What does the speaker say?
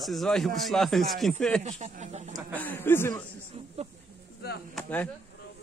Se zvao jugoslavenski neš. Mislim, ne?